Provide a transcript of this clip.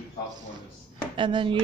And then you